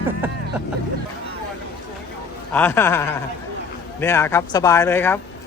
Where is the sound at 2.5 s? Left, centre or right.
Centre.